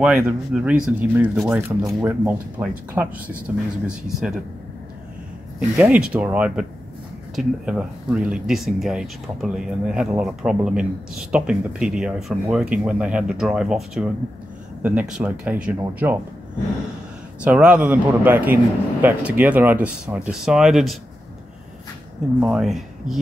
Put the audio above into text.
The reason he moved away from the multiplate clutch system is because he said it engaged all right, but didn't ever really disengage properly, and they had a lot of problem in stopping the PTO from working when they had to drive off to the next location or job. So rather than put it back together, I decided in my